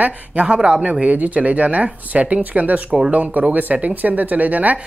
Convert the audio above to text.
यहाँ पर आपने भैया जी चले जाना है, सेटिंग्स के अंदर स्क्रॉल डाउन करोगे, सेटिंग्स के अंदर चले जाना है।